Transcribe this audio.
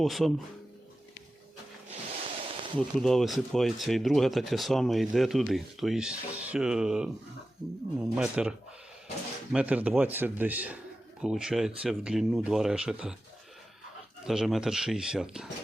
Насосом. Отуда висипається. І друге таке саме йде туди. Тобто ну, метр 20 десь виходить в длину два решета. Даже метр 60.